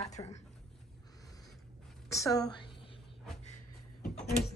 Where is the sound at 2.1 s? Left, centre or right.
Centre.